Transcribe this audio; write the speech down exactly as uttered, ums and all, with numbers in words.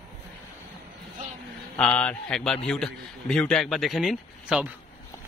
আর একবার ভিউটা ভিউটা একবার দেখে নিন সব।